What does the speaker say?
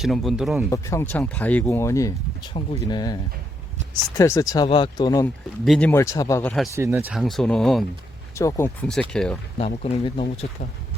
시는 분들은 평창 바위공원이 천국이네. 스텔스 차박 또는 미니멀 차박을 할 수 있는 장소는 조금 궁색해요. 나무 그늘 밑 너무 좋다.